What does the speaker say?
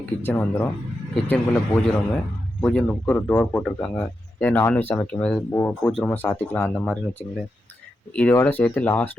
Kitchen வந்துடும். கிச்சனுக்குள்ளே பூஜை room. பூஜை ரூமுக்கு ஒரு டோர் போட்டிருக்காங்க. இதே நான்வெஜ் சமைக்கும் போது பூஜை ரூமை சாத்திக்கலாம் அந்த மாதிரின்னு வச்சுங்களேன். இதோட சேர்த்து லாஸ்ட்.